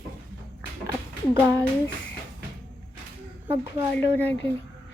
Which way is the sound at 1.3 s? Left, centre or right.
Centre.